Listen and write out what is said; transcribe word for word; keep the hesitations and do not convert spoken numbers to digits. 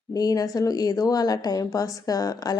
నేను అసలు ఏదో అలా టైంపాస్గా అలా.